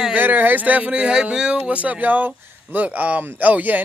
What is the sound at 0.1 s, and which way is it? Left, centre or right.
Speech, right.